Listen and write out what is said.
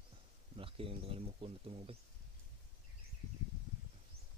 Malaki yung alimokon na ito mga bay.